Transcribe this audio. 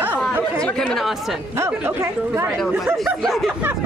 Oh, okay. So you're coming to Austin. Oh, okay. Got it. Yeah.